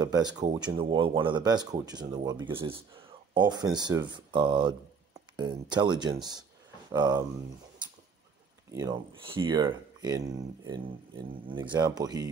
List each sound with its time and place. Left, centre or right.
0.0 s speech: centre
8.7 s speech: centre